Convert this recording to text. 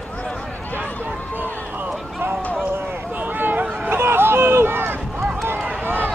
Come on, Blue!